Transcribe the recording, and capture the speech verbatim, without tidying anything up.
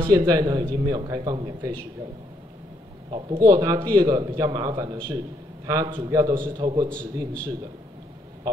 现在呢已经没有开放免费使用。好，不过它第二个比较麻烦的是，它主要都是透过指令式的。好。